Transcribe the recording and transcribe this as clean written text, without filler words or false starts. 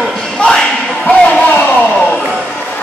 Mike Vorwald.